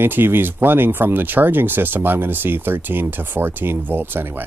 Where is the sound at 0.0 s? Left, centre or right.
Right.